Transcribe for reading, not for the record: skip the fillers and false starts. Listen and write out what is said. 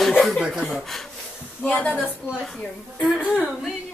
Скрытая камера. Не надо с платьем.